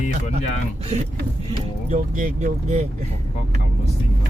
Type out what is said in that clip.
สวนยางโอ้ โยกเยกโยกเยก ก็ขับรถซิ่งมา